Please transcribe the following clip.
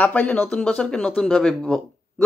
পাইলে নতুন বছরকে নতুনভাবে।